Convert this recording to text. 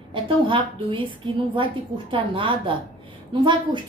É tão rápido isso que não vai te custar nada. Não vai custar.